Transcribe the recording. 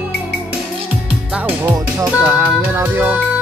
Đã ủng hộ cho cửa hàng Nguyên Audio.